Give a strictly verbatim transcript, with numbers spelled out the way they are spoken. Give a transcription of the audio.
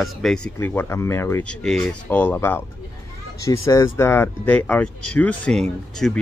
That's basically what a marriage is all about. She says that they are choosing to be.